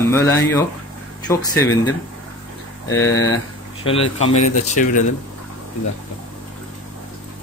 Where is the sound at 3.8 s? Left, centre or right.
Centre.